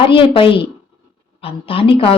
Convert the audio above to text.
భార్యపై పంతాన్ని కాదు.